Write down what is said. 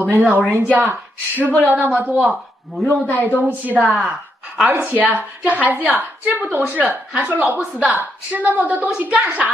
我们老人家吃不了那么多，不用带东西的。而且这孩子呀，真不懂事，还说老不死的，吃那么多东西干啥？